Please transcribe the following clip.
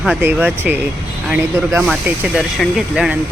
महादेवाचे आणि दुर्गा मातेचे दर्शन घेतल्यानंतर.